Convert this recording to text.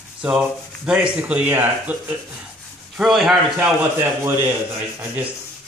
So basically, yeah, it's really hard to tell what that wood is. I just